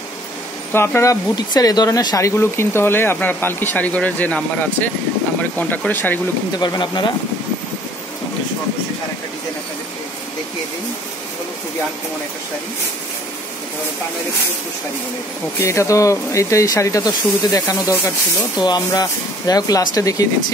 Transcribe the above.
তো আপনারা বুটিক্সের এ ধরনের শাড়িগুলো কিনতে হলে আপনারা পালকি শাড়িঘরের যে নাম্বার আছে নাম্বারে কন্ট্যাক্ট করে শাড়িগুলো কিনতে পারবেন আপনারা। সর্বশেষ আর একটা ডিজাইন আপনাদেরকে দেখিয়ে দিই, হলো খুবই আনকমন একটা শাড়ি, এটা হলো টাঙ্গাইলের ফরিদপুর শাড়ি বলে। ওকে, এটা এই শাড়িটা তো শুরুতে দেখানো দরকার ছিল, তো আমরা যাই হোক লাস্টে দেখিয়ে দিচ্ছি।